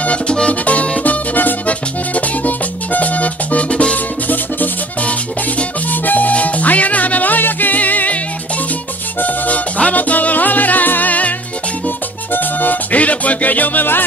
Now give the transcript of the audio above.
Mañana me voy de aquí, como todos lo verán. Y después que yo me vaya.